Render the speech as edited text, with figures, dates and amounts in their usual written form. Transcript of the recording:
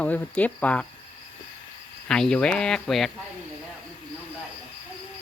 องเอ้ย เจ็บปาก ไห้อยู่แวกแวก ใช่นี่แหละ มันกินนมได้